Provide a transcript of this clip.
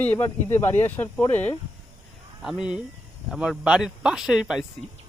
এবার ঈদে বাড়ি আসার পরে আমি আমার বাড়ির পাশেই পাইছি।